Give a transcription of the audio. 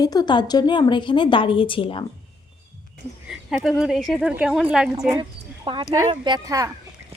তো তার জন্যে আমরা এখানে দাঁড়িয়েছিলাম। এত দূর এসে তোর কেমন লাগছে? পাটা ব্যথা।